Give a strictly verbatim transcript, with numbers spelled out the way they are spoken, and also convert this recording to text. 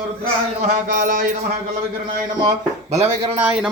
రుద్రాయ నమః, కాలాయ నమః, కలవికరణాయ నమః, బలవికరణాయ నమః.